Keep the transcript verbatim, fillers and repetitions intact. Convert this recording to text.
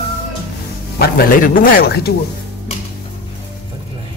Bắt phải lấy được đúng hai quả khế chua.